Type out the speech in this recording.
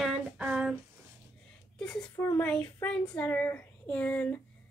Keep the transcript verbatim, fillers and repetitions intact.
And um, this is for my friends that are in.